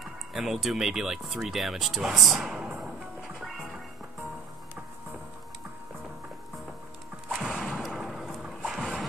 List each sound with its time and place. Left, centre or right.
0.3 s speech: centre
2.6 s music: centre
7.3 s a sound: centre
7.7 s vehicle: centre